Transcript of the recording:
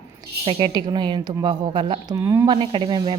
ಪ್ಯಾಕೆಟಿಗೂ ಏನು ತುಂಬ ಹೋಗಲ್ಲ, ತುಂಬಾ ಕಡಿಮೆ.